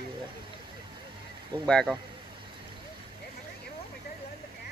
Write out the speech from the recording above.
43 con.